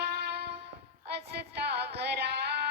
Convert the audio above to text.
असता घरा.